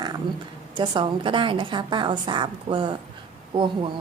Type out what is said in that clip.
3 จะ 2 ก็ได้นะคะ ป้าเอา 3 กลัวกลัวห่วง